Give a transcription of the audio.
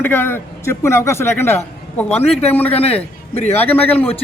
చెప్పుకునే అవకాశం లేకుండా ఒక 1 వీక్ టైం ఉండగానే మీరు వేగమేఘాలు వచ్చి.